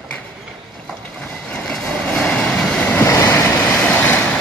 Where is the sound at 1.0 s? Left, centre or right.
Centre.